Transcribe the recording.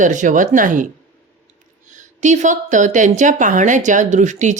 दर्शवत नाही. ती फक्त त्यांच्या पाहण्याच्या दृष्टीची.